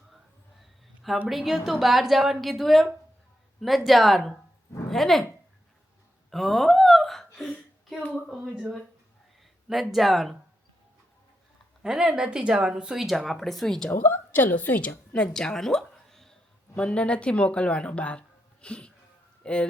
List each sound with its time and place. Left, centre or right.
1.3 s a woman's voice: centre
6.3 s a sound: centre
7.3 s speech: centre
8.5 s a woman's voice: centre
9.9 s a woman's voice: centre
11.8 s a woman's voice: centre
13.9 s a woman's voice: left
15.3 s speech: centre
16.0 s a sound: centre
16.7 s speech: centre